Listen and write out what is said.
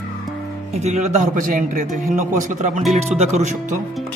इथे लिहिलं 10 रुपयाची एंट्री येते. हे नको असलं तर आपण डिलीटसुद्धा करू शकतो.